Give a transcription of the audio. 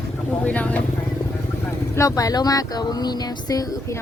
ดูพี่น้องเอ้ย เราไปเรามาก็บ่มีแนวซื้อพี่น้อง